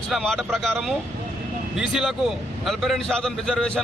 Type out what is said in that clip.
మాట ప్రకారము బీసీలకు 42% రిజర్వేషన్.